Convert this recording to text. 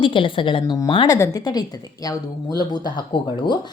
ಕೆಲಸಗಳನ್ನು ಮಾಡದಂತೆ ತಡೆಯುತ್ತದೆ. ಯಾವುದು? ಮೂಲಭೂತ ಹಕ್ಕುಗಳು.